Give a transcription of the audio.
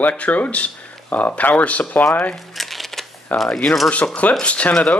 Electrodes, power supply, universal clips, 10 of those.